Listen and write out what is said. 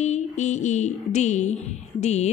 E E D, deed.